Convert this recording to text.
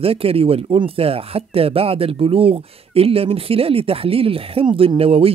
الذكر والأنثى حتى بعد البلوغ إلا من خلال تحليل الحمض النووي.